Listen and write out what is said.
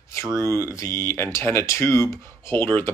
through the antenna tube holder at the